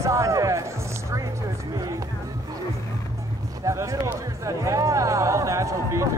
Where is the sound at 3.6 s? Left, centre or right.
Right.